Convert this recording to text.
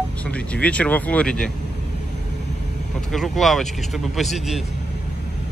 Смотрите, вечер во Флориде. Подхожу к лавочке, чтобы посидеть.